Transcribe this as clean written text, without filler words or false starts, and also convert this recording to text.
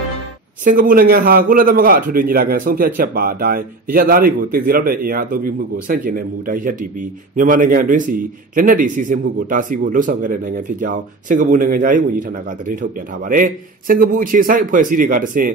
စင်ကာပူနိုင်ငံဟာ ကုလသမဂ္ဂအထွေထွေညီလာခံဆုံးဖြတ်ချက်ပါအတိုင်း အရပ်သားတွေကို သေစေလောက်တဲ့အင်အားအသုံးပြုမှုကို ဆန့်ကျင်တဲ့မူအတိုင်းရပ်တည်ပြီး မြန်မာနိုင်ငံအတွင်းဆီ လက်နက်တွေစီးဆင်းမှုကို တားဆီးဖို့ လှုံ့ဆော်ခဲ့တဲ့နိုင်ငံဖြစ်ကြောင်း စင်ကာပူနိုင်ငံခြားရေးဝန်ကြီးဌာနက သတင်းထုတ်ပြန်ထားပါတယ်။ စင်ကာပူအခြေစိုက်အဖွဲ့အစည်းတွေကတဆင့်